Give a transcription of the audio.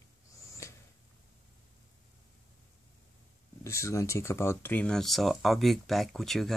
This is going to take about 3 minutes, so I'll be back with you guys.